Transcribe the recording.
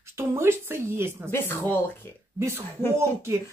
Что мышцы есть на Без холки. Без холки.